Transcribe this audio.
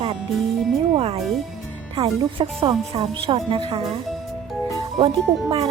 าศดีไม่ไหว ถ่ายรูปสัก2-3ช็อตนะคะ วันที่กุ๊กมา